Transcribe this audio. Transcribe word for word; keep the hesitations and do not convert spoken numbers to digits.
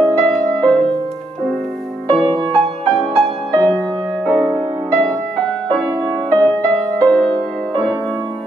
(no speech)